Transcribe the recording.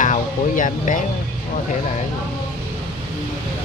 Của da em bé có thể là cái gì?